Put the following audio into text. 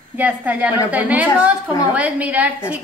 Ya está, ya lo Bueno, pues tenemos. Como ves, mirad, chicos.